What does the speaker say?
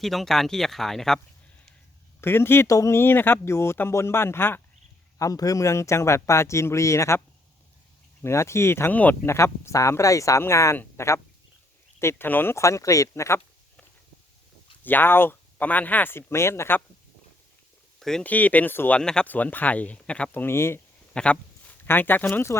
ที่ต้องการที่จะขายนะครับ พื้นที่ตรงนี้นะครับอยู่ตำบลบ้านพระ อำเภอเมืองจังหวัดปราจีนบุรีนะครับ เนื้อที่ทั้งหมดนะครับ3ไร่3งานนะครับ ติดถนนคอนกรีตนะครับ ยาวประมาณ 50 เมตรนะครับ พื้นที่เป็นสวนนะครับ สวนไผ่นะครับ ตรงนี้นะครับ ห่างจากถนนสุ